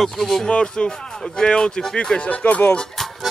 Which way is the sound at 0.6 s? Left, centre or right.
Left.